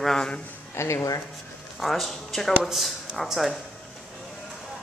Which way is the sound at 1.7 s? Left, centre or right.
Centre.